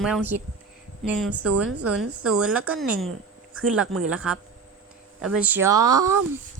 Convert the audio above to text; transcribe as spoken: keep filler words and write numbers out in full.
ไม่ต้องคิด หนึ่งศูนย์ศูนย์ศูนย์แล้วก็หนึ่งคือหลักหมื่นแล้วครับ ท่านผู้ชม